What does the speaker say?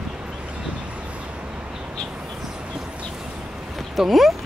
Ton?